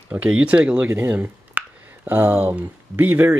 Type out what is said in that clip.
Okay, you take a look at him. Be very